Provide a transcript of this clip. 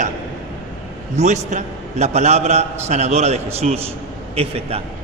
Nuestra la palabra sanadora de Jesús, Éfeta.